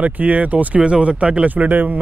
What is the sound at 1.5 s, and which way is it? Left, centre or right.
Speech, right.